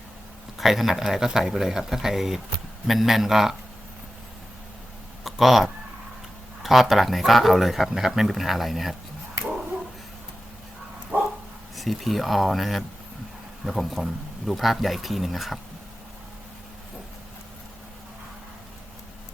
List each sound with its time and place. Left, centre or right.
0.6 s speech: centre
5.2 s speech: centre
11.1 s bow-wow: right
11.8 s speech: centre